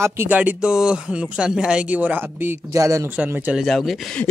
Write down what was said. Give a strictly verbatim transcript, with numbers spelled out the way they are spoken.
आपकी गाड़ी तो नुकसान में आएगी और आप भी ज़्यादा नुकसान में चले जाओगे।